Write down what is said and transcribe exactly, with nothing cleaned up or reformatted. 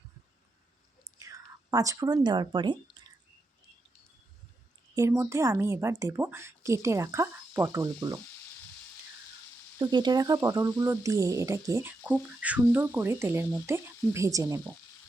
পাঁচফোড়ন দেওয়ার পরে এর মধ্যে আমি এবার দেব কেটে রাখা পটলগুলো। তো কেটে রাখা পটলগুলো দিয়ে এটাকে খুব সুন্দর করে তেলের মধ্যে ভেজে নেব।